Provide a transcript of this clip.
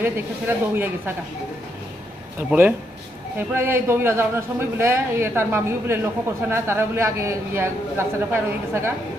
দেখে সেটা দৌড়িয়ে গেছে গা। তারপরে? এরপরে এই দৌড়িয়া যাওয়ার সময় বলে তার মামিও বলে লক্ষ্য করছে না, তারা বলে আগে ইয়া রাস্তাটা পার হয়ে গেছে গা।